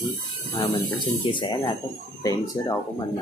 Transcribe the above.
Mình cũng xin chia sẻ là cái tiệm sửa đồ của mình.